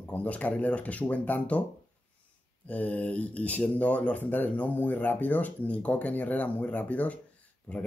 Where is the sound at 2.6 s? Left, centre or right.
Left.